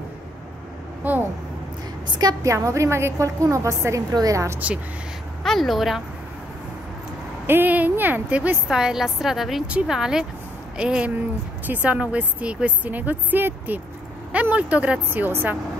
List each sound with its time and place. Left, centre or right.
1.0 s a sound: right
2.4 s a woman's voice: right
5.4 s a woman's voice: centre
7.4 s a woman's voice: right
8.6 s a woman's voice: centre; by 15.5 s right